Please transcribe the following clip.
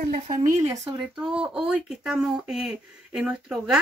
En la familia, sobre todo hoy que estamos en nuestro hogar.